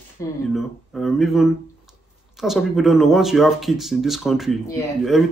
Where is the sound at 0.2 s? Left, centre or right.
Centre.